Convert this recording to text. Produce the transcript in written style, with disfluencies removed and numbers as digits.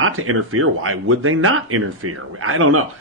To interfere, why would they not interfere? I don't know.